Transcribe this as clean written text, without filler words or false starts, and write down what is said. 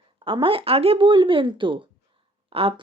আমায় আগে বলবেন তো।